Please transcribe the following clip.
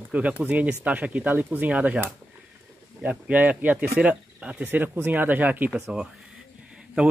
Porque eu já cozinhei nesse tacho aqui, tá ali cozinhada já. E a terceira cozinhada já aqui, pessoal. Então.